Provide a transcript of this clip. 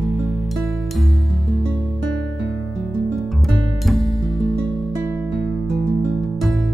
(no speech)